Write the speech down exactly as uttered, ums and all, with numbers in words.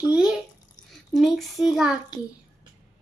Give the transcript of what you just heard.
ಮಿಕ್ಸಿಗೆ ಹಾಕಿ.